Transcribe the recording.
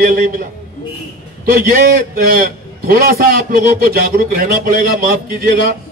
नहीं मिला। तो ये थोड़ा सा आप लोगों को जागरूक रहना पड़ेगा, माफ कीजिएगा।